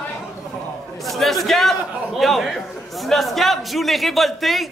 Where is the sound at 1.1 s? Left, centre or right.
Centre.